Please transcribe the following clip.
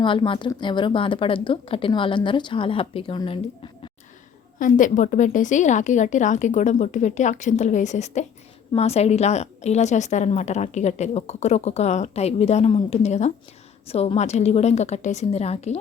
వాళ్ళు మాత్రం ఎవరు బాధపడద్దు, కట్టిన వాళ్ళందరూ చాలా హ్యాపీగా ఉండండి. అంతే, బొట్టు పెట్టేసి రాఖీ కట్టి, రాఖీ కూడా బొట్టు పెట్టి అక్షంతలు వేసేస్తే మా సైడ్ ఇలా ఇలా చేస్తారనమాట రాఖీ కట్టేది. ఒక్కొక్కరు ఒక్కొక్క టైప్ విధానం ఉంటుంది కదా. సో మా చెల్లి కూడా ఇంకా కట్టేసింది రాఖీ.